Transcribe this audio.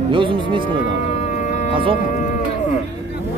Yo, o'zimiz местный lardan. Qozoqmi?